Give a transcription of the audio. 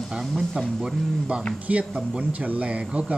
ต่างๆเหมือนตำบลบางเคียดตำบลชะแลเขาก็